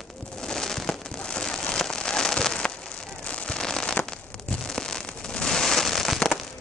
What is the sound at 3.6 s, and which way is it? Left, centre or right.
Fireworks, centre.